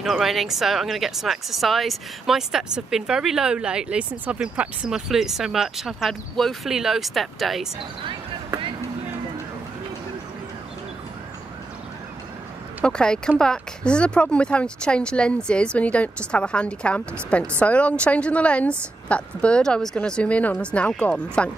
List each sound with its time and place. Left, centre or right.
0.0 s speech: centre
4.8 s speech: centre
12.8 s speech: centre